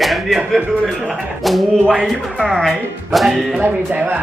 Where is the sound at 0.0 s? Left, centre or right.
Centre.